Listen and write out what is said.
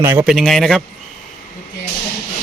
หน่อยว่าเป็นยังไงนะครับ